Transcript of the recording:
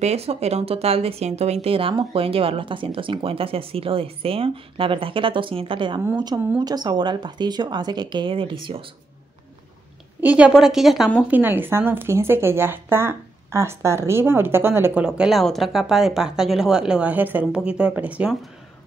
Peso era un total de 120 gramos, pueden llevarlo hasta 150 si así lo desean. La verdad es que la tocineta le da mucho, mucho sabor al pasticho, hace que quede delicioso. Y ya por aquí ya estamos finalizando. Fíjense que ya está hasta arriba. Ahorita cuando le coloque la otra capa de pasta yo le voy a ejercer un poquito de presión.